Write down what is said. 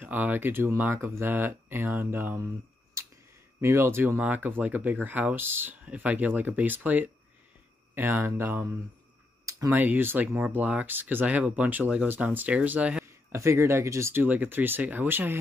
I could do a MOC of that, and maybe I'll do a MOC of like a bigger house if I get like a base plate, and I might use like more blocks because I have a bunch of Legos downstairs that I have. I figured I could just do like a 3-6. I wish I